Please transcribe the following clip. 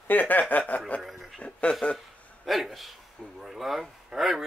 Yeah. Real drag, actually. Anyways, moving right along. All right, we're